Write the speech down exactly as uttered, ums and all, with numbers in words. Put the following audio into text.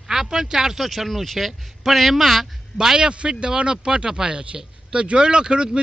આ પણ ચારસો છન્નું છે, પણ એમાં બાયોફિટ દવાનો પટ અપાયો છે. તો જોઈ લો ખેડૂત.